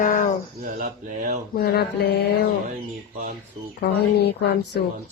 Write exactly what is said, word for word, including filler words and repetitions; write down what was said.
เมื่อรับแล้ว เมื่อรับแล้ว ขอให้มีความสุข ขอให้มีความสุข ความ